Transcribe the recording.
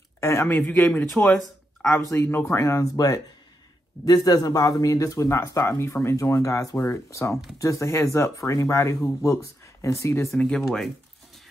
And I mean, if you gave me the choice, obviously no crayons, but this doesn't bother me, and this would not stop me from enjoying God's word. So just a heads up for anybody who looks and see this in a giveaway.